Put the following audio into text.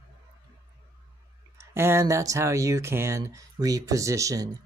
And that's how you can reposition